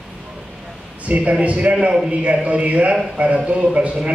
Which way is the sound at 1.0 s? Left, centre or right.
Right.